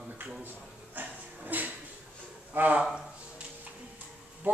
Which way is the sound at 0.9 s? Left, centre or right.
Right.